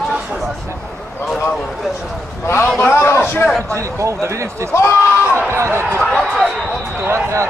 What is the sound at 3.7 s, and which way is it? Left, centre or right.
Speech, right.